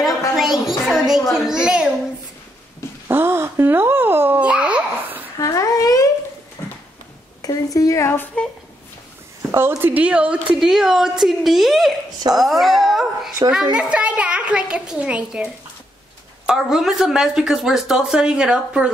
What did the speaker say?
Crazy so they can lose. Oh, no. Yes. Hi. Can I see your outfit? OTD, OTD, OTD. Oh. I'm gonna try to act like a teenager. Our room is a mess because we're still setting it up for